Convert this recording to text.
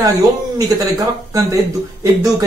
ಆಗಿ ಒಮ್ಮಿಗೆ ತಲೆ ಗಬಕ್ಕಂತ ಎದ್ದು ಎದ್ದು.